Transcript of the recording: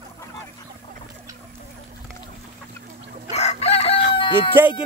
You're taking